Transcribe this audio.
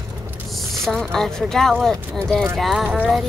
I forgot what my dad got already.